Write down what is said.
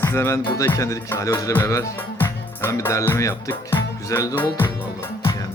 Biz hemen buradayken dedik Ali Hoca ile beraber hemen bir derleme yaptık. Güzel de oldu vallahi. Yani.